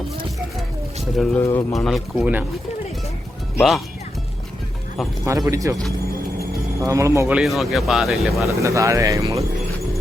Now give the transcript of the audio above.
ഒരു മണൽക്കൂന. ബാ, ആ മാരെ പിടിച്ചോ. നമ്മൾ മുകളിൽ നോക്കിയ പാലമില്ലേ, പാലത്തിന്റെ താഴെയായി നമ്മൾ.